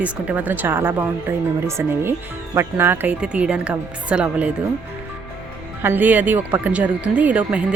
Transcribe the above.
తీసుకుంటే మాత్రం చాలా బాగుంటాయి మెమరీస్ అనేవి. బట్ నాకైతే తీయడానికి అస్సలు అవ్వలేదు. హల్దీ అది ఒక పక్కన జరుగుతుంది, ఈలోపు మెహందీ.